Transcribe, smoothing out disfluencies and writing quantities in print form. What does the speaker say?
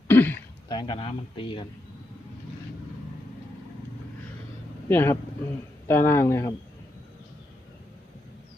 แสงกับน้ำมันตีกัน เนี่ยครับ ใต้ล่างเนี่ยครับ